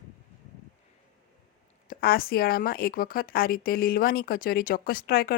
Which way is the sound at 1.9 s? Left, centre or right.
Left.